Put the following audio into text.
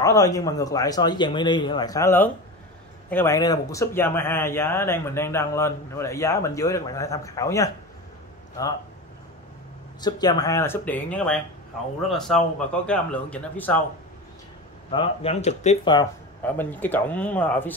Thôi, nhưng mà ngược lại so với dàn mini thì lại khá lớn. Các bạn, đây là một cái sub Yamaha, giá mình đang đăng lên, để giá bên dưới các bạn có thể tham khảo nha. Đó. Sub Yamaha là sub điện nha các bạn, hậu rất là sâu và có cái âm lượng chỉnh ở phía sau. Đó, gắn trực tiếp vào ở bên cái cổng ở phía.